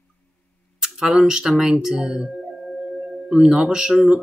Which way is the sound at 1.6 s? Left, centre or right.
Centre.